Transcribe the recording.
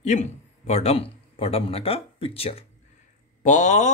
இம் படம், படம்னாக்கா பிக்சர். பா.